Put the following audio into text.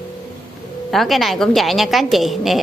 Đó, cái này cũng vậy nha các anh chị. Nè.